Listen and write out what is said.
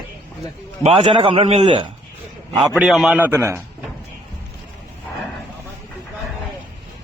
બહાર જઈને કમ્પ્લેટ મિલ દે આપણી અમાનત ને.